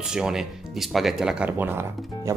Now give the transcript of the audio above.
Porzione di spaghetti alla carbonara.